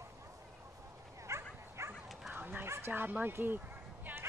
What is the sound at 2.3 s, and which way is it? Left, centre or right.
Dog, right.